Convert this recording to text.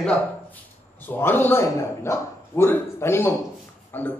சரிங்களா? ஸோ அணுனா என்ன அப்படின்னா ஒரு தனிமம். அந்த